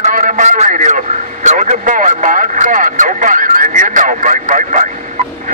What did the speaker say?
On in my radio. Soldier Boy, Mod Squad, nobody letting you know. Break, break, break.